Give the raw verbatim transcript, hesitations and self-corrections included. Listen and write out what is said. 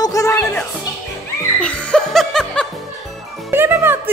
O kadar da... Eleme mi attı?